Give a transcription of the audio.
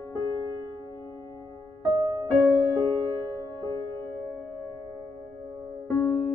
(no speech)